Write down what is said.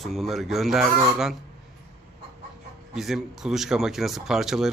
Bunları gönderdi oradan. Bizim kuluçka makinesi parçaları.